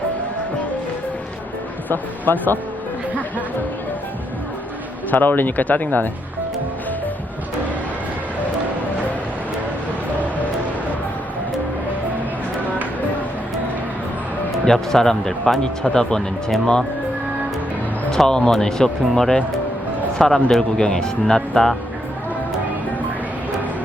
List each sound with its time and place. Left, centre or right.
1.9 s speech: left
5.1 s speech: left
14.6 s speech: centre
18.3 s speech: centre